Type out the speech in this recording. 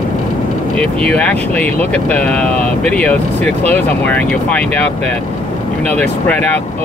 If you actually look at the videos and see the clothes I'm wearing, you'll find out that even though they're spread out